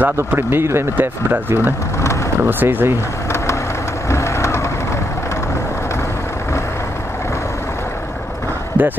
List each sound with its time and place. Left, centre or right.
0.0 s speech: right
4.1 s vehicle: left
8.8 s speech: right